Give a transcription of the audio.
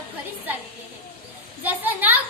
खरीच चालली आहे. जसं नाव.